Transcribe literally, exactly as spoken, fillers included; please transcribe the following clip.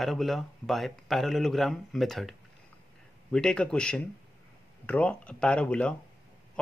Parabola by parallelogram method. We take a question, draw a parabola.